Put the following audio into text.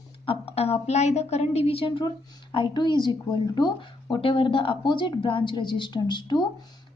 Apply the current division rule. I2 is equal to whatever the opposite branch resistance to.